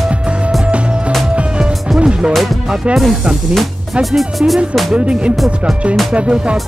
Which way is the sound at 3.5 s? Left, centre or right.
Centre.